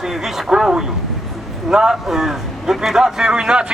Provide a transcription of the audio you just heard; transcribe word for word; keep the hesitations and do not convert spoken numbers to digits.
Військовою на е, ліквідацію, руйнацію.